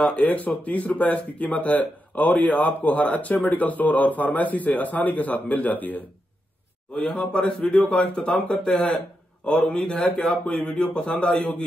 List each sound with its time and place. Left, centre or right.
0.2 s speech: left
6.9 s a man's voice: centre